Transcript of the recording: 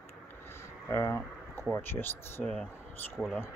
Cu acest sculă.